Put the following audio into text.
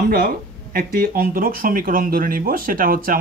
আমরা একটি অন্তরক সমীকরণ ধরে নিব, সেটা হচ্ছে।